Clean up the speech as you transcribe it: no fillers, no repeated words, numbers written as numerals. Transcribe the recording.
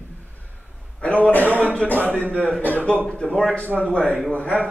I don't want to go into it, but in the book, The More Excellent Way, you will have